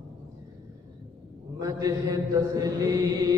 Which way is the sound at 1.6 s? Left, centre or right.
Centre.